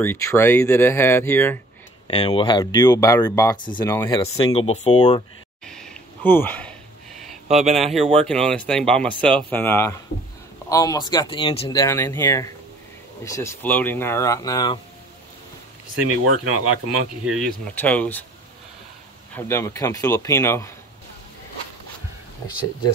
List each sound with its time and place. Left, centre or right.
0.0 s speech: centre
2.0 s speech: left
4.5 s speech: left
5.7 s a sound: centre
7.4 s speech: right
7.7 s speech: centre
16.3 s speech: right
17.2 s speech: centre
19.3 s speech: centre